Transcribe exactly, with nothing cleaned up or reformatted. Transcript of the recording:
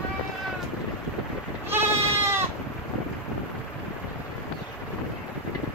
(no speech)